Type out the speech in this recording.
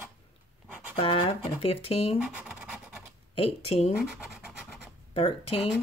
5 and a 15, 18, 13.